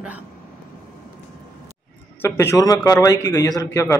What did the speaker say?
रहा। सर, पिछोर में कार्रवाई की गई है, सर क्या?